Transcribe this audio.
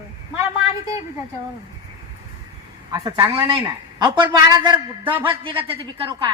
मला मारित आहे बी त्याच्यावरून. असं चांगलं नाही ना. अहो, पण मला जर दफच निघत नाही तर मी करू का?